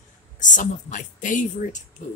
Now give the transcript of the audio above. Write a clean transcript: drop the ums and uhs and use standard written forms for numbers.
Some of my favorite boots.